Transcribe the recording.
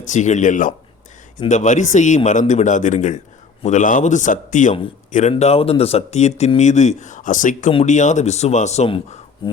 எல்லாம். இந்த வரிசையை மறந்து விடாதீர்கள். முதலாவது சத்தியம், இரண்டாவது அந்த சத்தியத்தின் மீது அசைக்க முடியாத விசுவாசம்,